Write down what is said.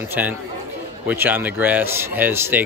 Tent, which on the grass has steak.